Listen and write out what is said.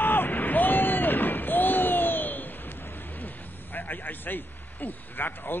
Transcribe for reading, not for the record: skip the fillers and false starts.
Oh! Oh! I say, that old.